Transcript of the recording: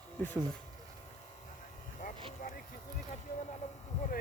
This is.